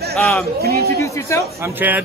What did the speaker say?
Can you introduce yourself? I'm Chad.